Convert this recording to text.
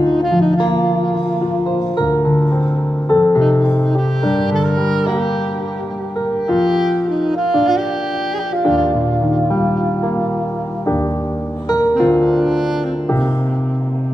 (no speech)